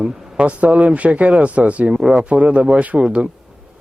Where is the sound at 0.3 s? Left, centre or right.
Right.